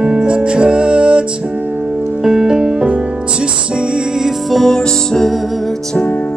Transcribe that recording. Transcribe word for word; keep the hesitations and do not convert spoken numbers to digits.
The curtain to see for certain.